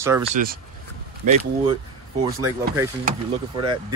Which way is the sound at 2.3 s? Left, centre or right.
Centre.